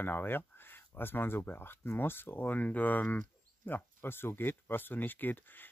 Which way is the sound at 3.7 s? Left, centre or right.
Left.